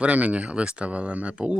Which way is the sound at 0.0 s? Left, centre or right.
Right.